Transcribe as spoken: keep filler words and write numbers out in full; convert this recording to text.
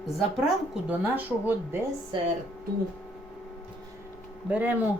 Заправку до нашого десерту. Беремо.